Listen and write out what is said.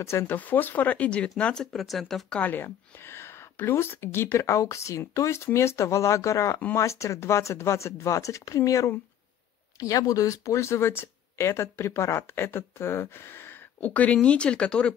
Фосфора и 19% калия. Плюс гиперауксин. То есть вместо Валагара Мастер 20-20-20, к примеру, я буду использовать этот препарат, этот укоренитель, который